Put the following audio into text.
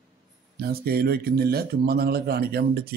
ഞാൻ സ്കെയിൽ വയ്ക്കുന്നില്ല, ചുമ്മാ നിങ്ങളെ കാണിക്കാൻ വേണ്ടി.